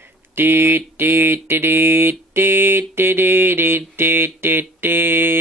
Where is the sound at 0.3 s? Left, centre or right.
Right.